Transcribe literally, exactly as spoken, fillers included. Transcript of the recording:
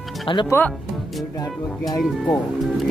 Ano po? Yung dadwagyain ko.